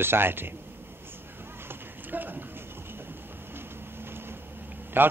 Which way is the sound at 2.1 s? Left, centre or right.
Right.